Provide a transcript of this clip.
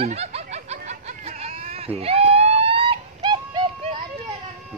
Ini. Tuh.